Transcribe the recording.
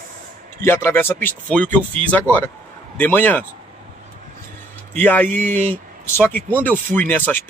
E atravessa a pista. Foi o que eu fiz agora, de manhã. E aí, só que quando eu fui nessas